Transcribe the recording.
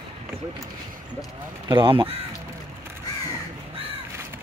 அது ஆமாம்.